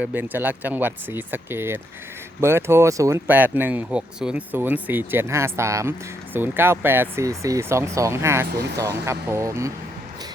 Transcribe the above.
เบญจลักษ์จังหวัดศรีสะเกษ เบอร์โทร 0816004753 0984422502 ครับผม